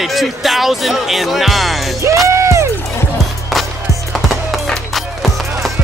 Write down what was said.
2009.